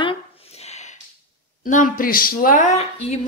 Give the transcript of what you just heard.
Нам пришла, и